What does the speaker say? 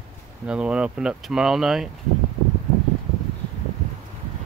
Another one opened up tomorrow night.